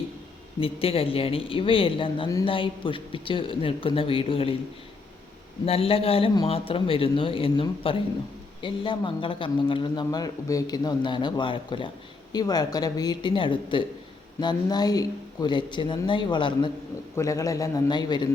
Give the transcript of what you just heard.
നിത്യകല്യാണി ഇവയെല്ലാം നന്നായി പുഷ്പിച്ച് നിൽക്കുന്ന വീടുകളിൽ നല്ല കാലം മാത്രം വരുന്നു എന്നും പറയുന്നു. എല്ലാ മംഗളകർമ്മങ്ങളിലും നമ്മൾ ഉപയോഗിക്കുന്ന ഒന്നാണ് വാഴക്കുല. ഈ വാഴക്കുല വീട്ടിനടുത്ത് നന്നായി കുലച്ച് നന്നായി വളർന്ന് കുലകളെല്ലാം നന്നായി വരുന്ന.